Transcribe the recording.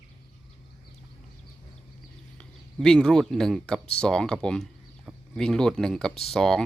วิ่งรูด 1 กับ 2 ครับผม วิ่งรูด 1 กับ 2